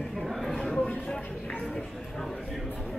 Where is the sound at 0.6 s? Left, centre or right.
Centre.